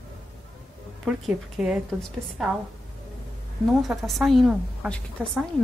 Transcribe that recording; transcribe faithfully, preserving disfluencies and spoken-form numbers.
Por quê? Porque é todo especial. Nossa, tá saindo. Acho que tá saindo.